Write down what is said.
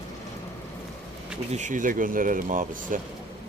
Bu dişiyi de gönderelim abi size.